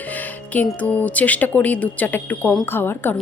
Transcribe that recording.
কিন্তু চেষ্টা করি দুধ চাটা একটু কম খাওয়ার, কারণ।